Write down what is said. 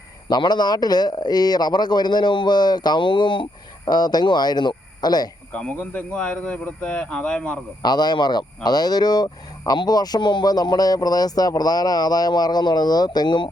നമ്മുടെ നാട്ടിൽ ഈ റബ്ബറൊക്കെ വരുന്നതിന് മുമ്പ് കമുകും തെങ്ങും ആയിരുന്നു അല്ലേ? കമുകും തെങ്ങും ആയിരുന്നു ഇവിടുത്തെ ആദായമാർഗം. ആദായമാർഗം. അതായത് ഒരു 50 വർഷം മുമ്പ് നമ്മുടെ പ്രദേശത്തെ പ്രധാന ആദായമാർഗം എന്ന് പറയുന്നത് തെങ്ങും.